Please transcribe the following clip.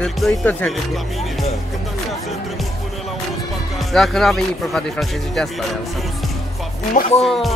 Noi toți am gândit. Dacă n-a venit profa de franceză, de asta ne-a lăsat. Mă!